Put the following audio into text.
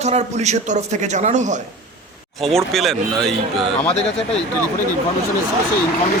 থানার পুলিশের তরফ থেকে জানানো হয়। খবর পেলেন এই আমাদের কাছে একটা টেলিফোনিক ইনফরমেশন এসেছিল, সেই ইনফরমেশন।